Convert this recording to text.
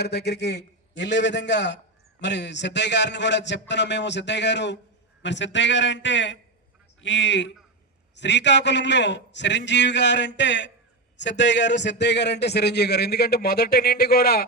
దగ్గరికి వెళ్ళే విధంగా మరి సిద్ధయ్య గారిని కూడా చెప్తున్నాం మేము. సిద్ధయ్య గారు, మరి సిద్ధయ్య గారు అంటే ఈ శ్రీకాకుళంలో చిరంజీవి గారు అంటే సిద్ధయ్య గారు, సిద్ధయ్య గారు అంటే చిరంజీవి గారు. ఎందుకంటే మొదటి నుండి కూడా.